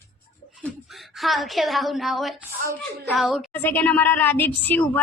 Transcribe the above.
હા, કે આવું ના હોય. આઉટ. સેકન્ડ અમારા રાજદીપસિંહ ઉભા.